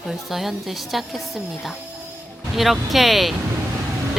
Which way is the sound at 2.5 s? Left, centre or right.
Centre.